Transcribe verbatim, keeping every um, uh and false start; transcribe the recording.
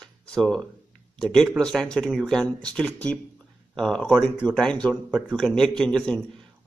So the date plus time setting you can still keep, uh, according to your time zone, but you can make changes in